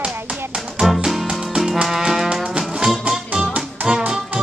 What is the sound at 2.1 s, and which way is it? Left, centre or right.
Music, centre.